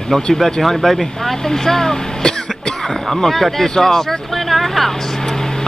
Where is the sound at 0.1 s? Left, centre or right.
Centre.